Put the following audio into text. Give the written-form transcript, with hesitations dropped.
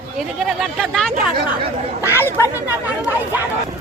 இருக்கிற இடத்த தான் கேட்குறோம். காலி பண்ணுனா நாங்கள் வயசானவங்க.